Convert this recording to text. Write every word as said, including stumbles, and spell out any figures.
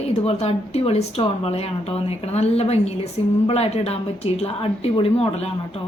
ഇതുപോലത്തെ അടിപൊളി സ്റ്റോൺ വളയാണ് കേട്ടോ വന്നേക്കണത്. നല്ല ഭംഗിയിൽ സിമ്പിളായിട്ട് ഇടാൻ പറ്റിയിട്ടുള്ള അടിപൊളി മോഡലാണ് കേട്ടോ.